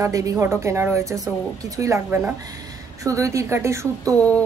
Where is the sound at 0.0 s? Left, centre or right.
Right.